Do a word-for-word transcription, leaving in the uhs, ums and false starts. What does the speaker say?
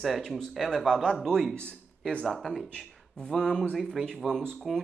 sétimos elevado a dois? Exatamente. Vamos em frente, vamos